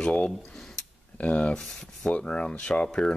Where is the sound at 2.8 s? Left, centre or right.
Centre.